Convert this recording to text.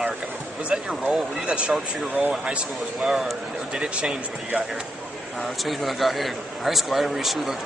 Was that your role? Were you that sharpshooter role in high school as well, or did it change when you got here? It changed when I got here. In high school, I didn't really shoot like the